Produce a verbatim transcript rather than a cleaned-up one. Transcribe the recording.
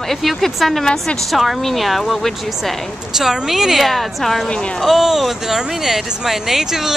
If you could send a message to Armenia, what would you say? To Armenia? Yeah, to Armenia. Oh, the Armenia, it is my native.